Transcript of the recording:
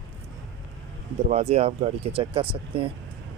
दरवाज़े आप गाड़ी के चेक कर सकते हैं।